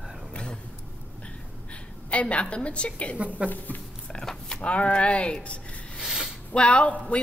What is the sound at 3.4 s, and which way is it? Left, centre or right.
Speech, left.